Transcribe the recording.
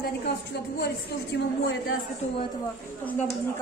Да, Николай Чудотворец, тоже тема моря, да, святого этого, тоже, да,